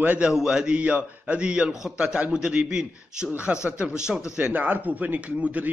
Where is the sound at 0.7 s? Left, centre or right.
Right.